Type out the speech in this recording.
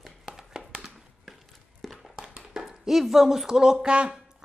E vamos colocar